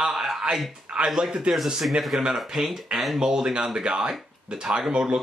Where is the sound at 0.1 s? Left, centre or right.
Centre.